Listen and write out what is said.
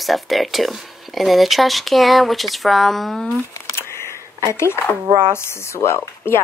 Stuff there too. And then the trash can, which is from, I think, Ross as well. Yeah,